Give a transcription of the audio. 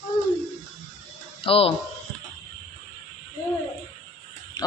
Oh.